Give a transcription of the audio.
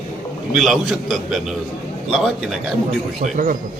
तुम्ही लावू शकतात बॅनर, लावा की नाही, काय मोठी गोष्ट आहे.